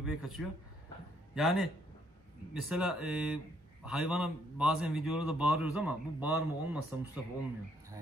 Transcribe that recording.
Göbeği kaçıyor. Yani mesela hayvana bazen videolarda bağırıyoruz ama bu bağırma olmazsa Mustafa olmuyor.